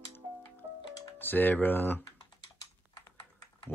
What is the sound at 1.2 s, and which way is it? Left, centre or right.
Speech, left.